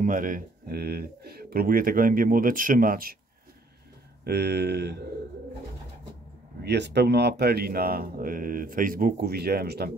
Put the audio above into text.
Numery. Próbuję te gołębie młode trzymać. Jest pełno apeli na Facebooku. Widziałem, że tam